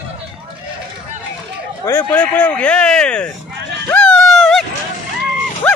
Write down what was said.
पळे पळे पळे घे.